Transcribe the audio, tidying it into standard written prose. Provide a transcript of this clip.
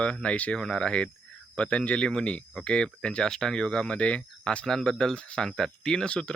नाहीसे होणार आहेत. पतंजली मुनी, ओके, त्यांच्या अष्टांग योगामध्ये आसनांबद्दल सांगतात. तीन सूत्र.